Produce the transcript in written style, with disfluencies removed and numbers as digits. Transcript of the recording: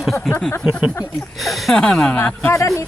Bapak dan.